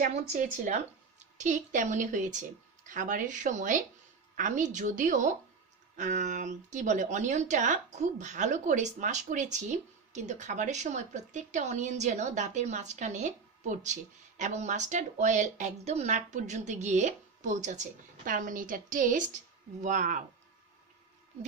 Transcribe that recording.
যেমন চেয়েছিলাম ঠিক তেমনই হয়েছে। খাবারের সময় আমি যদিও কি বলে অনিয়নটা খুব ভালো করে স্মাশ করেছি, কিন্তু খাবারের সময় প্রত্যেকটা অনিয়ন যেন দাঁতের মাঝখানে পড়ছে এবং মাস্টার্ড অয়েল একদম নাক পর্যন্ত গিয়ে পৌঁছাচ্ছে। তার মানে এটা টেস্ট ওয়াও।